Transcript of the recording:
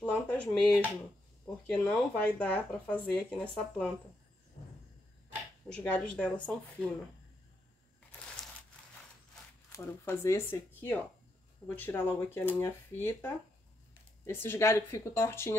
Plantas mesmo, porque não vai dar pra fazer aqui nessa planta. Os galhos dela são finos. Agora eu vou fazer esse aqui, ó. Eu vou tirar logo aqui a minha fita. Esses galhos que ficam tortinhos.